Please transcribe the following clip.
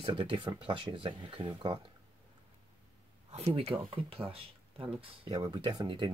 These are the different plushes that you could have got. I think we got a good plush. That looks... Yeah, well, we definitely did.